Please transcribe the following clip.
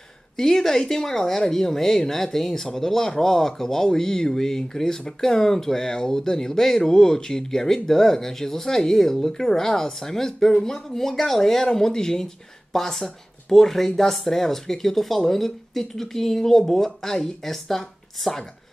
E daí tem uma galera ali no meio, né? Tem Salvador Larroca, o Al Ewing, Christopher Cantwell, o Danilo Beyruth, Gary Duggan, Jesus Aí, Luke Ross, Simon Spurrier, uma galera, um monte de gente passa por Rei das Trevas, porque aqui eu tô falando de tudo que englobou aí esta saga.